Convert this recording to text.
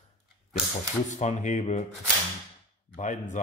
Der Verschlussfanghebel von beiden Seiten.